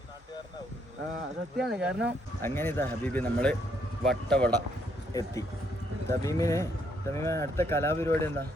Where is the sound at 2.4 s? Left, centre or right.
Centre.